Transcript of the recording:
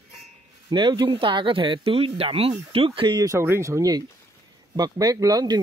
Nếu chúng ta có thể tưới đẫm trước khi sầu riêng sổ nhị, bật bét lớn trên.